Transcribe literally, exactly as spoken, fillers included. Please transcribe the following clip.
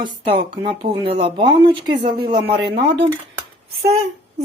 Ось так наповнила баночки, залила маринадом. Все.